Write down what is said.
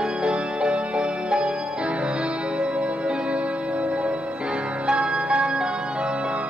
(no speech)